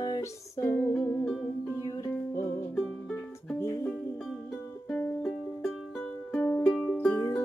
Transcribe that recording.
Are so beautiful to me. You.